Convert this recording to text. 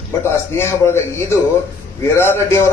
But ಆ ಸ್ನೇಹ ಬಳಗ ಇದು ವೀರಾರೆಡ್ಡಿ ಅವರ.